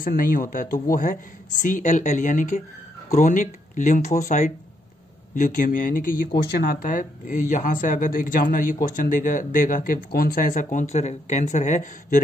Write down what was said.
नहीं होता है, तो वो है CLL यानी कि chronic lymphocyte leukaemia. यानी कि ये क्वेश्चन आता है यहाँ से, अगर एग्जामिनर ये क्वेश्चन देगा कि कौन सा ऐसा कौन सा कैंसर है जो